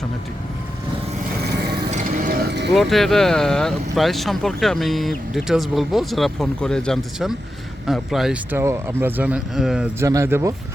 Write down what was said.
এটি। প্লটের প্রাইস সম্পর্কে আমি ডিটেলস বলবো, যারা ফোন করে জানতে চান প্রাইসটাও আমরা জানাই দেব।